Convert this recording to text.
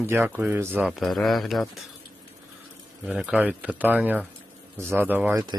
Дякую за перегляд. Виникають питання, задавайте.